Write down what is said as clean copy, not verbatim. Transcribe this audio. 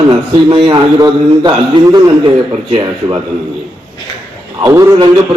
ನರಸಿಂಹಯ್ಯ ಆಗಿರೋದ್ರಿಂದ ಅಲ್ಲಿಂದ ನನಗೆ ಪರಿಚಯ ಶಿವಾನಂದನಿಗೆ. ಅವರು ರಂಗ.